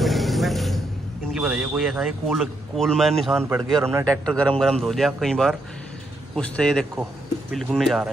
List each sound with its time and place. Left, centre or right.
0.0 s vehicle: centre
1.3 s a man's voice: centre